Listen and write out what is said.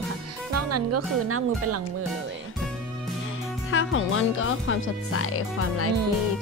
นอกนั้นก็คือหน้ามือเป็นหลังมือเลย ถ้าของม่อนก็ความสดใสความ lively.